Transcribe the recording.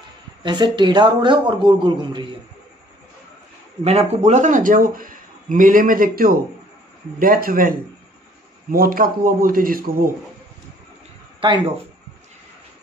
ऐसे टेढ़ा रोड है और गोल गोल घूम रही है। मैंने आपको बोला था ना, जब मेले में देखते हो डेथ वेल, मौत का कुआं बोलते जिसको, वो काइंड ऑफ।